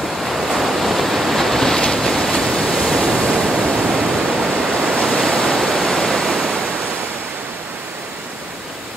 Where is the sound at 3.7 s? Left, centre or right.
Right.